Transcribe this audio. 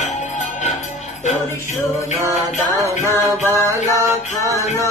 তোর সোনা দানা বালা খানা।